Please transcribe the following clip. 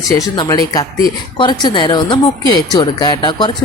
ശേഷം നമ്മുടെ ഈ കത്തി കുറച്ച് നേരം ഒന്ന് മുക്കി വെച്ച് കൊടുക്കുക കേട്ടോ. കുറച്ച്.